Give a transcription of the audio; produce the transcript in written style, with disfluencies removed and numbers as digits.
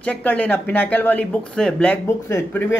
Check कर लेना Pinnacle वाली बुक से, ब्लैक बुक से, प्रीवियस।